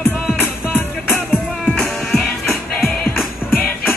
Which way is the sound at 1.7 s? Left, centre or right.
Centre.